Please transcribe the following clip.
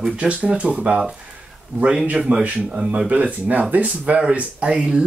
We're just going to talk about range of motion and mobility. Now, this varies a